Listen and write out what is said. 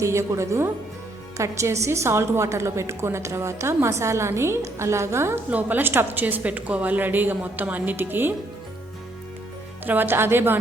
తీయకూడదు. కట్ చేసి సాల్ట్ వాటర్లో పెట్టుకున్న తర్వాత మసాలాని అలాగా లోపల స్టఫ్ చేసి పెట్టుకోవాలి రెడీగా మొత్తం అన్నిటికీ. తర్వాత అదే.